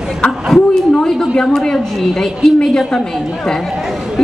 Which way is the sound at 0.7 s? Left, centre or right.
Centre.